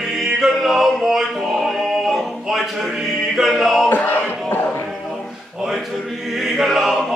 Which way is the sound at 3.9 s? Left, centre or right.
Left.